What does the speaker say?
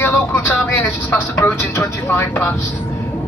Local time here is just fast approaching 25 past.